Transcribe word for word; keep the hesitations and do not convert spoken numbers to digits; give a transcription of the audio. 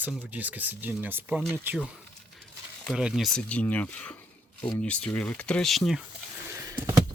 Водійське сидіння з пам'яттю. Переднє сидіння повністю електричні.